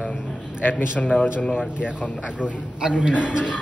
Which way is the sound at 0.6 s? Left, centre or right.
Left.